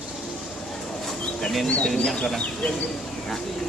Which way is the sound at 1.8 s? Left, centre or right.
Centre.